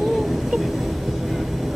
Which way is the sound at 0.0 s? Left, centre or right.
Centre.